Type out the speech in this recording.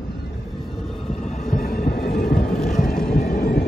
(no speech)